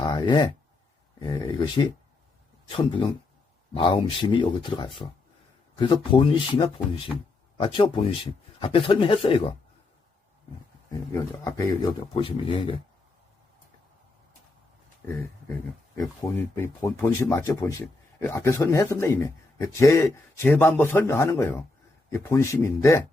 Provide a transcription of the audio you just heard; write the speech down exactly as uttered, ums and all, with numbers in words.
예, 이것이 천부경 마음심이 여기 들어갔어. 그래서 본심이야, 본심. 맞죠? 본심. 앞에 설명했어요, 이거. 예, 여기 앞에 여기 보시면, 예, 예, 예, 예, 본, 본, 본심 맞죠? 본심. 예, 앞에 설명했습니다, 이미. 제, 제 방법 설명하는 거예요. 이게 본심인데,